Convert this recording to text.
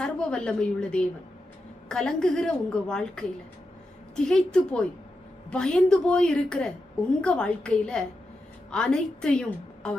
சர்வ வல்லமையுள்ள தேவன் கலங்குகிற உங்க வாழ்க்கையில, திகைத்து போய் பயந்து போய் இருக்கிற உங்க வாழ்க்கையில அனைத்தையும் அவர்.